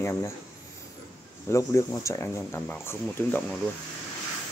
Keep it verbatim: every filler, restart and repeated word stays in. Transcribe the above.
Anh em nhé. Lốc liếc nó chạy anh em đảm bảo không một tiếng động nào luôn.